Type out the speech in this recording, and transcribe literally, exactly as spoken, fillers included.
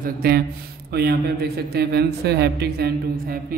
सकते हैं। और यहाँ पे आप देख सकते हैं friends, haptics and tools.